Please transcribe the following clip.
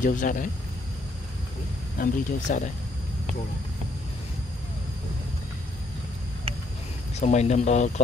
ចូលសត្វហើយអាមេរិកចូលសត្វហើយ ចូល សម័យនឹមដល់។